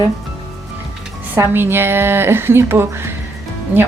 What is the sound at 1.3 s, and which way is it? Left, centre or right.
Speech, right.